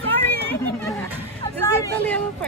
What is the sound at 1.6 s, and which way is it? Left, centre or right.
Hubbub, centre.